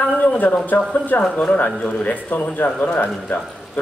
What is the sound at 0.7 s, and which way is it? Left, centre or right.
Speech, left.